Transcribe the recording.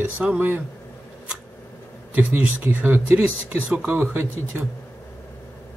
Самые технические характеристики, сколько вы хотите.